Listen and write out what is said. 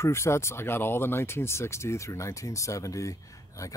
Proof sets, I got all the 1960 through 1970. I got